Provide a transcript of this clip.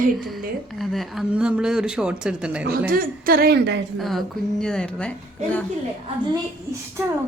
ആയിട്ടുണ്ട്. അതെ, അന്ന് നമ്മൾ ഒരു ഷോർട്സ് എടുത്തിട്ടുണ്ടായിരുന്നു അല്ലേ? അത് ഇത്രയും ഉണ്ടായിരുന്നു. ആ, കുഞ്ഞതായിരുന്നേ. എനിക്കില്ലേ അതില് ഇഷ്ടമുള്ള.